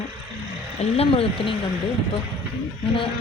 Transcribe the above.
എല്ലാ മൃഗത്തിനെയും കണ്ടു. അപ്പോൾ ഇങ്ങനെ.